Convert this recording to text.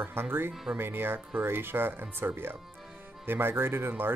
Hungary, Romania, Croatia, and Serbia. They migrated in large